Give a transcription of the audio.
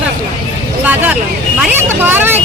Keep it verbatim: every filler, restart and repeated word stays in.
అసలు బజార్లో మరీ అంత ఘోరం.